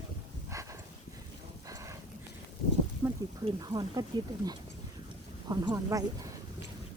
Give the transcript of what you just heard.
มันสิพื้นฮ้อนก็ติดอันนี้ ฮ้อนๆ ไว้